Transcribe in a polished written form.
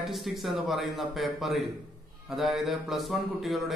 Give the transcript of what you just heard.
statistics എന്ന് പറയുന്ന പേപ്പറിൽ, അതായത് +1 കുട്ടികളുടെ